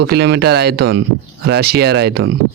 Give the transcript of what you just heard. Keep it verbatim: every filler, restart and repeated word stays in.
Kilometre আয়তন রাশিয়ার আয়তন।